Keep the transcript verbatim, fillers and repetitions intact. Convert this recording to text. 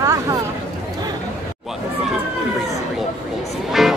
One, two, three, four, four.